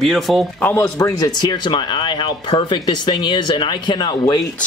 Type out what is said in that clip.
Beautiful. Almost brings a tear to my eye how perfect this thing is, and I cannot wait.